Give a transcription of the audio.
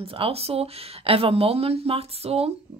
Es auch so. Evermoment macht's so.